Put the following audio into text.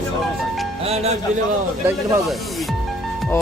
হ্যাঁ, ডাক দিলে পাওয়া যায়। ডাক দিলে পাওয়া যায়।